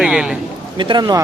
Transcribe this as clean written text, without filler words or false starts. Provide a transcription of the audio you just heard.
गेले. मित्रांनो.